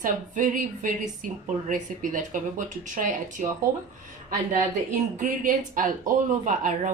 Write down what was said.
It's a very, very simple recipe that you can be able to try at your home, and the ingredients are all over around.